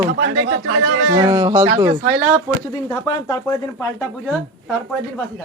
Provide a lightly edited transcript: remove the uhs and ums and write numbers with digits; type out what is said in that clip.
ধাপান দেখতে চলে যাবে। হ্যাঁ, ফালতু। কালকে সয়লা, পরশু দিন ধাপান, তারপরের দিন পাল্টা পুজো, তারপরের দিন বাসি।